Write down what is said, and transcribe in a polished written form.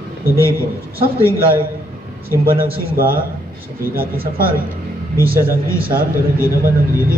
The neighbors. Something like, simba ng simba, sabihin natin sa pari, misa ng misa, pero hindi naman nanglilinis.